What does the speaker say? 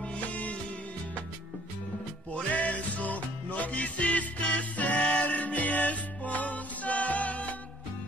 Mí. Por eso no quisiste ser mi esposa.